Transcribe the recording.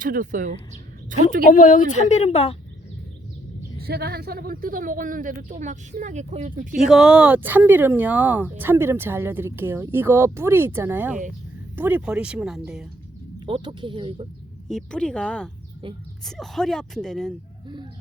쳐줬어요. 저쪽에 어머, 여기 참비름 봐. 제가 한 서너 번 뜯어 먹었는데도 또 막 신나게 커. 요즘 비가 이거 참비름요. 네. 참비름 제가 알려드릴게요. 이거 뿌리 있잖아요. 예. 뿌리 버리시면 안 돼요. 어떻게 해요 이걸? 이 뿌리가 예. 허리 아픈 데는.